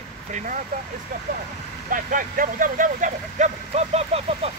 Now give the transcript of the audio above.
Frenata e scappata. Dai, dai, andiamo, andiamo, andiamo, andiamo, andiamo. Pa, pa, pa, pa, pa.